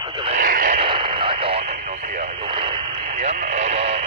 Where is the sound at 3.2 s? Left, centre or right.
Right.